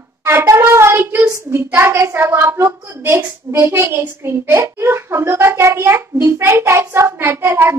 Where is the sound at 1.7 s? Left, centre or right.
Right.